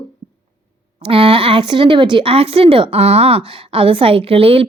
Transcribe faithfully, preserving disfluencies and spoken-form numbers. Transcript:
Accident പറ്റി. ആക്സിഡൻറ്റോ? ആ, അത് സൈക്കിളിൽ.